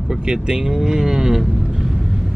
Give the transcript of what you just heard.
Porque tem um.